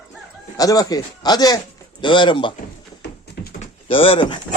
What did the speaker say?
Hadi bakayım. Hadi. Döverim bak. Döverim.